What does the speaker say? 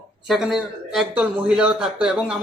সেখানে একদল মহিলাও থাকতো এবং।